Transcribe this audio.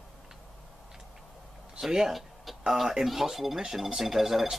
So yeah, Impossible Mission on Sinclair ZX.